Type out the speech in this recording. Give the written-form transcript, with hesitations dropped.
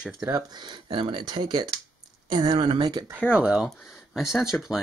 Shift it up, and I'm going to take it, and then I'm going to make it parallel my center plane.